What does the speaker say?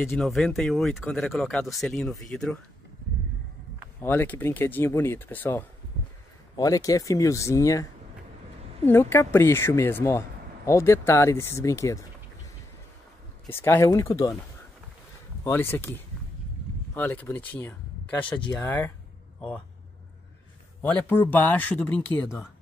De 98, quando era colocado o selinho no vidro. Olha que brinquedinho bonito, pessoal. Olha que F1000zinha no capricho mesmo, ó. Olha o detalhe desses brinquedos. Esse carro é o único dono. Olha isso aqui. Olha que bonitinha. Caixa de ar, ó. Olha por baixo do brinquedo, ó.